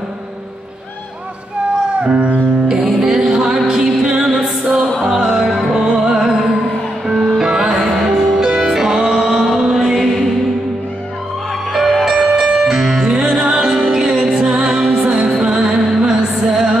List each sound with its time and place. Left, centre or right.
2.0 s music: right
2.7 s music: centre
5.1 s music: centre
7.4 s music: centre
8.4 s music: centre
11.7 s music: centre